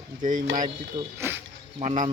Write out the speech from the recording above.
যেই মাইর দিত মানান।